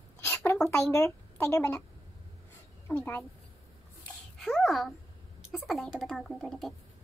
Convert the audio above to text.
Parang kong tiger. Tiger ba na? Oh my God. Huh. Asa pa ito butang contour dapit?